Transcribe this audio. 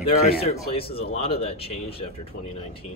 There are certain places, a lot of that changed after 2019.